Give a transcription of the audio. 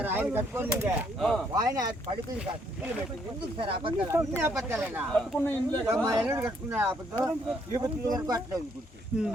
ఆయన కట్టుకుంది, ఆయన పడిపోయింది సార్. ఎందుకు సార్ అబద్ధాలు? అన్ని అబద్ధాలేనా? కట్టుకున్న ఇండ్లే కదా. మా ఎల్లుడు కట్టుకున్న అబద్ధం ఈ బుద్ధి వరకు అట్లే ఉంది గుర్తు.